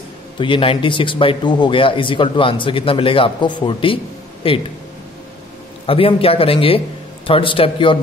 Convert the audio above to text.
तो ये 96/2 हो गया, is equal to answer कितना मिलेगा आपको 48। अभी हम क्या करेंगे, थर्ड स्टेप की ओर।